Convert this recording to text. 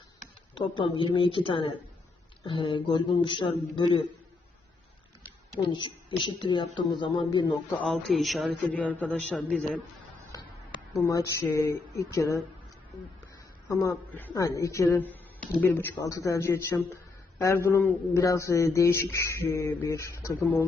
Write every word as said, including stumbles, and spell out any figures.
Toplam yirmi iki tane e, gol bulmuşlar. Bölü on üç eşittir yaptığımız zaman bir nokta altıya işaret ediyor arkadaşlar bize. Bu maç e, ilk yarı ama aynı ilk yarı bir buçuk altı tercih edeceğim. Erzurum biraz e, değişik e, bir takım oldu.